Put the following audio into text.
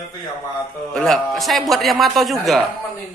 Itu Yamato. Lah, saya buat Yamato juga.